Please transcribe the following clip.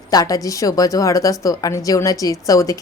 ताटाची शोभाच वाढत असतो आणि जेवणाची चव देखील.